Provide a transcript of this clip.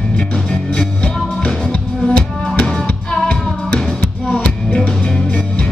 Walking around, not looking.